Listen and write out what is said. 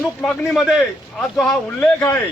प्रमुख मागणीमध्ये आज जो हा उल्लेख आहे.